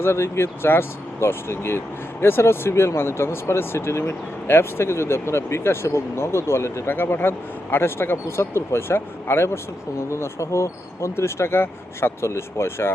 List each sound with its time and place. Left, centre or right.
0.0 s speech: left